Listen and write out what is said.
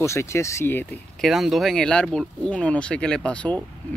Coseché 7. Quedan 2 en el árbol. Uno no sé qué le pasó.